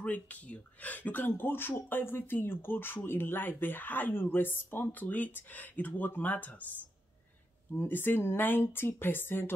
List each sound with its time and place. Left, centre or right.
0.0 s speech: left
7.7 s speech: left